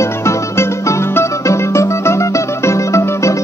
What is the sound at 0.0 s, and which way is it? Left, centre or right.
Music, left.